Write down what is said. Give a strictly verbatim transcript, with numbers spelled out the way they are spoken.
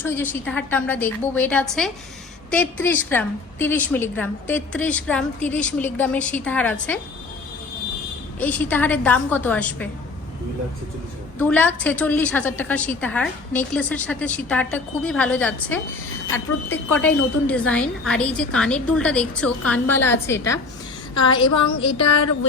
ওই যে সীতাহারটা আমরা দেখবো, ওয়েট আছে তেত্রিশ গ্রাম তিরিশ মিলিগ্রাম, তেত্রিশ গ্রাম তিরিশ মিলিগ্রামের সীতাহার আছে। এই সীতাহারের দাম কত আসবে? দুই লাখ ছেচল্লিশ হাজার। দু লাখ ছেচল্লিশ হাজার টাকার সীতাহার। নেকলেসের সাথে সীতাহারটা খুবই ভালো যাচ্ছে, আর প্রত্যেক কটাই নতুন ডিজাইন। আর এই যে কানের দুলটা দেখছো, কানবালা আছে এটা, এবং এটার।